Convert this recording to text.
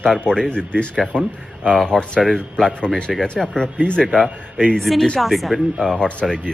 তারপরে জিদ্দিশক এখন হটস্টারের প্ল্যাটফর্মে এসে গেছে। আপনারা প্লিজ এটা এই জিদ্দিশক দেখবেন হটস্টারে গিয়ে।